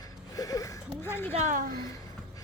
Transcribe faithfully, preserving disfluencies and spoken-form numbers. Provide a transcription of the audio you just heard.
정상이다.